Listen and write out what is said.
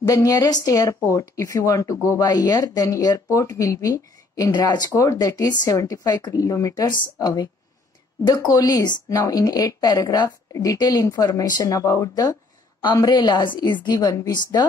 The nearest airport, if you want to go by air, then airport will be in Rajkot, that is 75 kilometers away. The Kolis, now in 8 paragraph, detailed information about the umbrellas is given which the